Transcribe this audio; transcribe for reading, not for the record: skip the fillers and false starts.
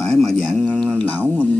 Phải mà dạng lão.